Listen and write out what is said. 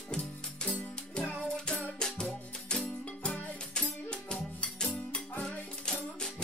Now that you're gone, I feel alone. I can't.